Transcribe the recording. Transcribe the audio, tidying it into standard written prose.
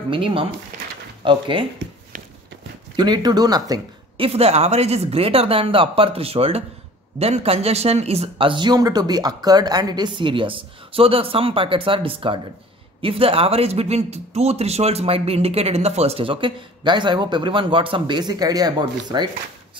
Minimum, okay, you need to do nothing. If the average is greater than the upper threshold, then congestion is assumed to be occurred and it is serious. So the some packets are discarded. If the average between two thresholds might be indicated in the first stage. Okay, guys, I hope everyone got some basic idea about this, right?